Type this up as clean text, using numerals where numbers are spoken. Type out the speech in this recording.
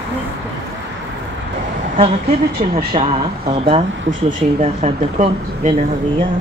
הרכבת של השעה 4:31 לנהריה.